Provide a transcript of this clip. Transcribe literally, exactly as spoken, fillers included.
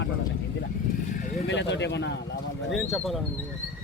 ఎమ్మెల్యేతో ఏమన్నా లాభాలు? అదేం చెప్పాలండి.